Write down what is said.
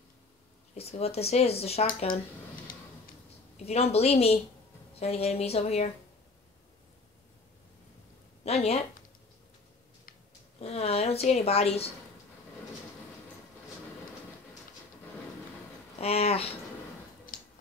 Basically what this is is a shotgun. If you don't believe me, is there any enemies over here? None yet. I don't see any bodies. Ah.